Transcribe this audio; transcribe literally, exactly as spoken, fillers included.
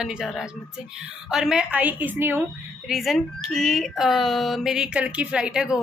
नहीं जा रहा आज मुझसे। और मैं आई इसलिए हूँ, रीज़न कि आ, मेरी कल की फ़्लाइट है गोवा।